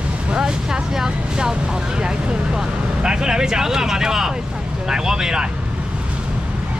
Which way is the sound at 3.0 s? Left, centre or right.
Centre.